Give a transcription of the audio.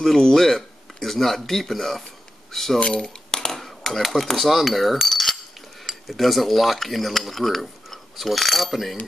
Little lip is not deep enough, so when I put this on there, it doesn't lock in the little groove. So what's happening